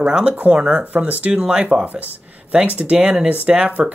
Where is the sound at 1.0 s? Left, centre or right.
Right.